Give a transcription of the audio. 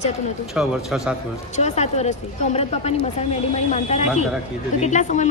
જતું નતું? 6 વર્ષ, 6-7 વર્ષ. 6-7 વર્ષથી. તો અમરત બાપાની મસાણ મેલડીમાંની માનતા રાખી તો કેટલા સમયમાં?